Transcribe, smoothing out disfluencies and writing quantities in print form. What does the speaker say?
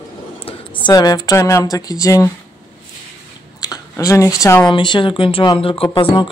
Serio, wczoraj miałam taki dzień, że nie chciało mi się, dokończyłam tylko paznokcie.